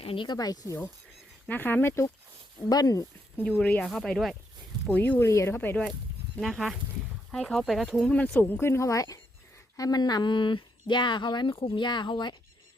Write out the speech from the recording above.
อันนี้ก็ใบเขียว นะคะแม่ตุ๊กเบิ้ลยูเรียเข้าไปด้วย ปุ๋ยยูเรียเข้าไปด้วยนะคะ ให้เขาไปกระทุ้งให้มันสูงขึ้นเข้าไว้ ให้มันนำหญ้าเข้าไว้มันคุมหญ้าเข้าไว้